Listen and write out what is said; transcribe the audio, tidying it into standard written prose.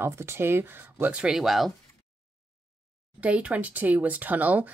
Of the two, works really well. Day 22 was Tunnel.